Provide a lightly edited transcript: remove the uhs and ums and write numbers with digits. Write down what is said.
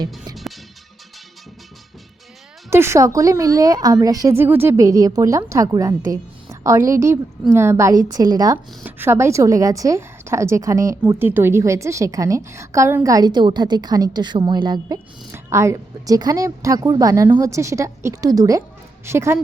তো সকলে মিলে আমরা সেজেগুজে বেরিয়ে পড়লাম ঠাকুর আনতে। অলরেডি বাড়ির ছেলেরা সবাই চলে গেছে যেখানে মূর্তি তৈরি হয়েছে সেখানে, কারণ গাড়িতে ওঠাতে খানিকটা সময় লাগবে। আর যেখানে ঠাকুর বানানো হচ্ছে সেটা একটু দূরে, সেখান।